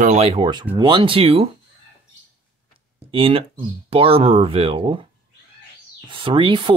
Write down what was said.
Our light horse. 1-2 in Barberville. 3-4.